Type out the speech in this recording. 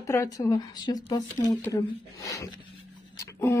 Тратила, сейчас посмотрим.